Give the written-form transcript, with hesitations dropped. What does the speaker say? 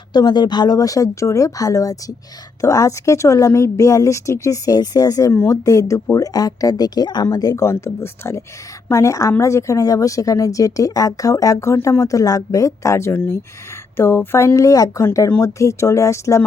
তোমাদের ভালোবাসার জোরে ভালো আছি। তো আজকে চললাম এই 42 ডিগ্রি সেলসিয়াসের মধ্যে দুপুর 1টার দিকে আমাদের গন্তব্যস্থলে, মানে আমরা যেখানে যাব সেখানে যেতে এক ঘন্টা মতো লাগবে, তার জন্যই। তো ফাইনালি এক ঘন্টার মধ্যেই চলে আসলাম।